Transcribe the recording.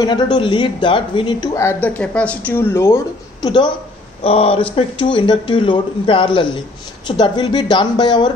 In order to lead that, we need to add the capacitive load to the respective inductive load in parallelly. So that will be done by our